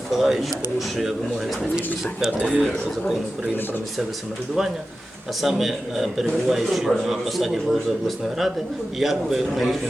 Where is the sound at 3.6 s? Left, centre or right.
Left.